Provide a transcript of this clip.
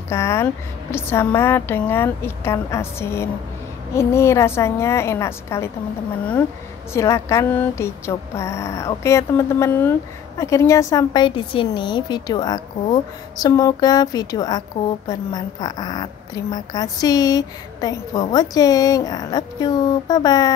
Bersama dengan ikan asin. Ini rasanya enak sekali, teman-teman. Silakan dicoba. Oke ya, teman-teman, akhirnya sampai di sini video aku. Semoga video aku bermanfaat. Terima kasih. Thanks for watching. I love you. Bye bye.